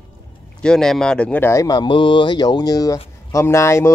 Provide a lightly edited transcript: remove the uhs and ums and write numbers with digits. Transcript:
Chứ anh em đừng có để mà mưa, ví dụ như hôm nay mưa.